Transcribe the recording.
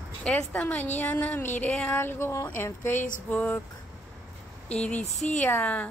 Esta mañana miré algo en Facebook y decía.